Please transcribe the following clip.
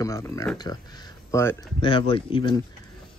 Come out in America. But they have like even